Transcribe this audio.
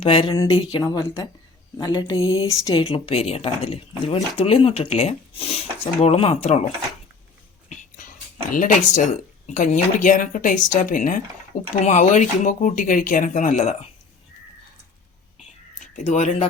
പെരണ്ടിരിക്കണ പോലത്തെ നല്ല ടേസ്റ്റി ആയിട്ടുള്ള ഉപ്പേരി കേട്ടോ. അതിൽ വെളുത്തുള്ളിയൊന്നും ഇട്ടിട്ടില്ലേ, സബോള മാത്രമേ ഉള്ളൂ. നല്ല ടേസ്റ്റ് അത്. കഞ്ഞി കുടിക്കാനൊക്കെ ടേസ്റ്റാണ്. പിന്നെ ഉപ്പുമാവ് കഴിക്കുമ്പോൾ കൂട്ടി കഴിക്കാനൊക്കെ നല്ലതാണ്. ഇതുപോലെ.